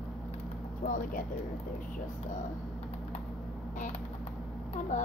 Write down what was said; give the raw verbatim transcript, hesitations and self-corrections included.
So all together, there's just a eh. Hello.